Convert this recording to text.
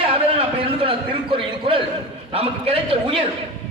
அப்படி இருக்கணும். திருக்குறள், இது குறள் நமக்கு கிடைத்த உயிர்.